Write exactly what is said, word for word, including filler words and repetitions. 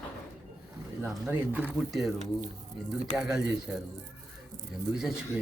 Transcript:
వీళ్ళందరూ ఎందుకు పుట్టారు, ఎందుకు త్యాగాలు చేశారు, ఎందుకు చచ్చిపోయారు?